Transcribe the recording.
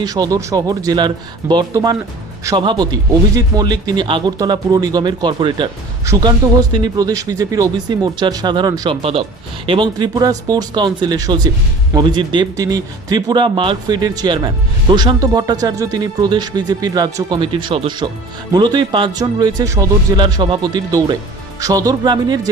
সদর শহর জেলার বর্তমান সভাপতি অভিজিৎ মল্লিক, তিনি আগরতলা পুর নিগমের কর্পোরেটর। সুকান্ত ঘোষ, তিনি প্রদেশ বিজেপির ওবিসি মোর্চার সাধারণ সম্পাদক এবং ত্রিপুরা স্পোর্টস কাউন্সিলের সচিব। অভিজিৎ দেব, তিনি ত্রিপুরা মার্কফেডের চেয়ারম্যান। প্রশান্ত ভট্টাচার্য, তিনি প্রদেশ বিজেপির রাজ্য কমিটির সদস্য। মূলত এই পাঁচজন রয়েছে সদর জেলার সভাপতির দৌড়ে। সদর গ্রামীণের।